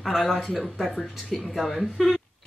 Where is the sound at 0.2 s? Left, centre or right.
Centre.